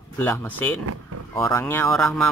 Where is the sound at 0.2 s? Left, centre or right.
Centre.